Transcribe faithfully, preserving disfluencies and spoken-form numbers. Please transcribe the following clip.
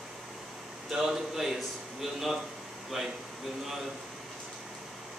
The other players will not like will not.